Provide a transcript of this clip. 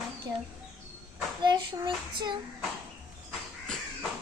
വിഷമിച്ചു.